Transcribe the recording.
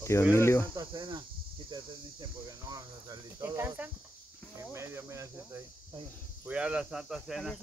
Tío Emilio. Santa Cena, quítate, dice, porque no vamos a salir todos. En medio, mira, si está ahí. Fui a la Santa Cena.